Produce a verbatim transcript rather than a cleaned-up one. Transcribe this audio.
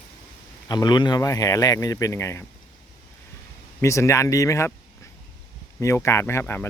เอามาลุ้นครับว่าแหแรกนี่จะเป็นยังไงครับ มีสัญญาณดีไหมครับ มีโอกาสไหมครับอ่ะมา